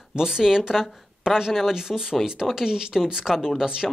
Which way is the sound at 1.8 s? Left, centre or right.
Centre.